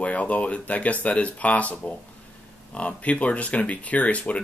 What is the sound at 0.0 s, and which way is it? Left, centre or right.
Speech, centre.